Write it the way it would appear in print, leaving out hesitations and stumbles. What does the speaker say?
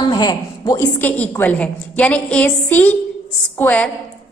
है वो इसके इक्वल है, यानी AC square.